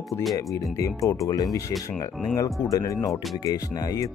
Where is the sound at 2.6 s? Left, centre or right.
Left.